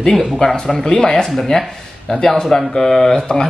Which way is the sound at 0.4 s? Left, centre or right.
Left.